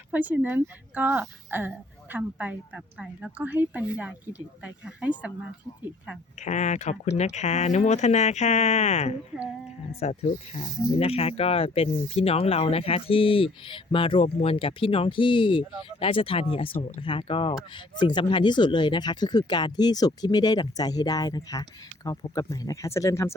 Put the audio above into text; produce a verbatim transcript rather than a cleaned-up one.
เพราะฉะนั้นก็เอ่อทำไปปรับไปแล้วก็ให้ปัญญากิเลสไปค่ะ ให้สัมมาทิฏฐิค่ะ ค่ะ ขอบคุณนะคะอนุโมทนาค่ะ ค่ะ ค่ะสาธุค่ะนี่นะคะก็เป็นพี่น้องเรานะคะที่มารวมมวลกับพี่น้องที่ราชธานีอโศกนะคะ ก็สิ่งสำคัญที่สุดเลยนะคะ ก็คือการที่สุขที่ไม่ได้ดั่งใจให้ได้นะคะ ก็พบกันใหม่นะคะเจริญธรรม。